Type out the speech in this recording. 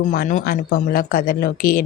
మను అనుపమల కథలోకి.